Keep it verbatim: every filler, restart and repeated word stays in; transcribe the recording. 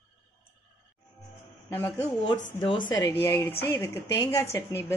நமக்கு oats dosa ready ஆயிடுச்சு. இதுக்கு தேங்காய் சட்னி.